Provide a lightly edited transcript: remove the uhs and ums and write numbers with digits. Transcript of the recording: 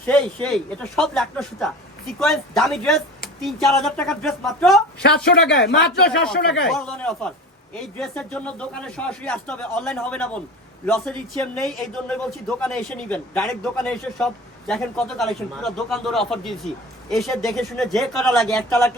সেই সেই এটা সব লাকনো সুতা, সিকোয়েন্স, দামি ড্রেস, 3-4 হাজার টাকার ড্রেস মাত্র 700 টাকায়, মাত্র 700 টাকায়। বড় ধরনের অফার। এই ড্রেসের জন্য দোকানে সরাসরি আসতে হবে, অনলাইন হবে না বোন, লসে দিচ্ছি নেই, এই জন্যই বলছি দোকানে এসে নিবেন। ডাইরেক্ট দোকানে এসে সব দেখেন কত কালেকশন, পুরো দোকান ধরে অফার দিয়েছি। এসে দেখে শুনে যে কটা লাগে, একটা লাগলে।